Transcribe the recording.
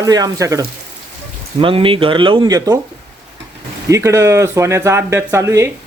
चालू आहे आमच्याकडं. मग मी घर लावून घेतो. इकडं सोन्याचा अभ्यास चालू आहे.